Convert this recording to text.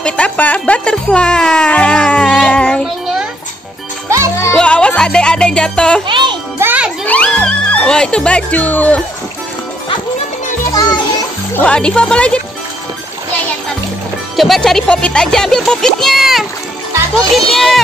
Popit apa? Butterfly. Wah, awas adek-adek jatuh. Hey, baju. Wah, itu baju. Aku nggak pernah lihat. Wah, Adifa apa lagi? Iya, tadi. Coba cari popit aja, ambil popitnya. Popitnya.